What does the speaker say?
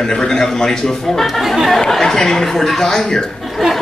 I'm never going to have the money to afford. I can't even afford to die here.